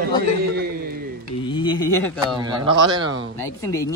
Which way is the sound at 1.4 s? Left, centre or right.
Centre.